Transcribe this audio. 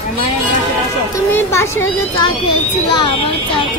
তুমি বাসায় গিয়ে চা খেয়েছিলে, আবার চা।